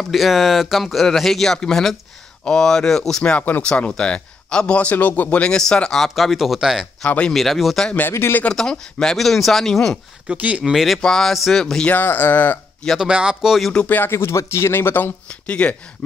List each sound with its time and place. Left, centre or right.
0.0 s speech: centre
5.6 s speech: centre
7.1 s speech: centre
7.3 s speech: centre
8.1 s speech: left
8.5 s speech: centre
10.2 s speech: centre
10.6 s speech: centre
11.0 s speech: centre
11.9 s speech: left
13.0 s speech: centre
13.8 s speech: left
14.1 s speech: left
15.2 s speech: centre